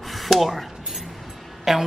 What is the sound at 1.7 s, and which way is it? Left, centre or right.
Speech, centre.